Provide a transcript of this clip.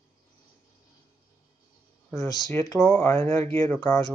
Protože světlo a energie dokážou.